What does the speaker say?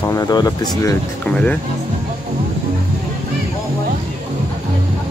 هذا هو la piscine اللي قلت لكم عليه.